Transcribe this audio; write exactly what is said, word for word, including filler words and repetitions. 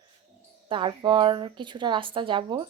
তারপর কিছুটা রাস্তা যাব।